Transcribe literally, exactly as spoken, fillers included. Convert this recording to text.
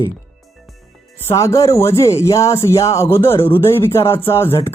सागर वझे यास या अगोदर हृदयविकाराचा झटका.